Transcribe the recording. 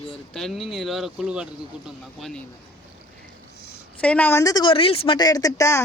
ஒரு தண்ணி இதில் வேறு குளிப்பாட்டுறதுக்கு கூட்டம் தான் குழந்தைங்கள. சரி, நான் வந்ததுக்கு ஒரு ரீல்ஸ் மட்டும் எடுத்துட்டா.